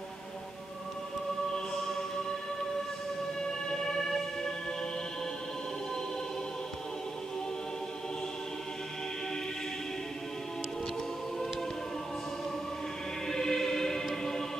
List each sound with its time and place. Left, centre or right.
1.5 s chant: centre
3.4 s music: centre
13.3 s choir: centre